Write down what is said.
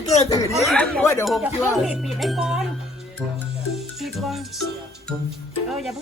เกถือดิว่าเดี๋ยวผมคิดว่า ปิดไว้ก่อน ปิดก่อน เอออย่า